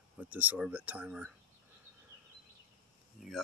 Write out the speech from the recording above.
With this orbit timer. You got